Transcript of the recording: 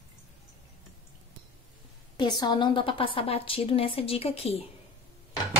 Pessoal, não dá pra passar batido nessa dica aqui.